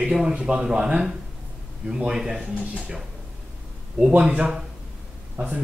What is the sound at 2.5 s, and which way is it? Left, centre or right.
Speech, right.